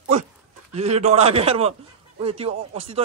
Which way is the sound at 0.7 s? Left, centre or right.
Centre.